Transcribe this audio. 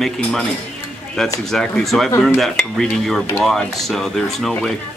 Making money. That's exactly. So I've learned that from reading your blog, so there's no way.